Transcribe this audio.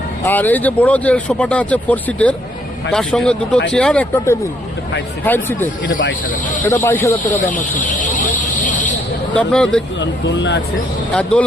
আর এই যে বড় যে সোফাটা আছে 4 সিটের, তার সঙ্গে দুটো চেয়ার, একটা টেবিল, 5 সিটের। এটা 22,000 টাকা। এটা 22,000 টাকা দাম আছে। তো আপনারা দোলনা আছে। আর দোল।